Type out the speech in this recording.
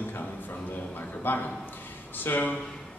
Coming from the microbiome. So